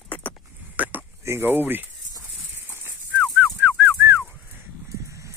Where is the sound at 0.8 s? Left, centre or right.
Right.